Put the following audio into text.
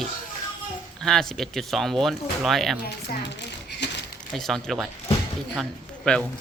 51.2 โวลต์ 100 แอมป์ ให้2กิโลวัตต์ที่ท่อนเร็ว